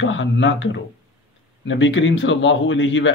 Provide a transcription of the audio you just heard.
निकाह ना करो। नबी करीम सल्लल्लाहु अलैहि।